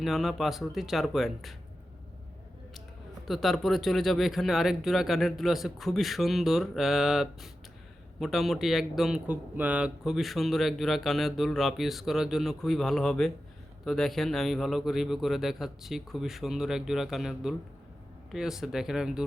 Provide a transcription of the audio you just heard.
আনা 5 রতি 4 পয়েন্ট। তো তারপরে চলে যাবে, এখানে আরেক জোড়া কানের দুল আছে, খুবই সুন্দর, মোটামুটি একদম খুবই সুন্দর এক জোড়া কানের দুল, রাফ ইউজ করার জন্য খুবই ভালো হবে। তো দেখেন আমি ভালো করে রিভিউ করে দেখাচ্ছি, খুবই সুন্দর এক জোড়া কানের দুল, ঠিক আছে। দেখেন আমি দূর।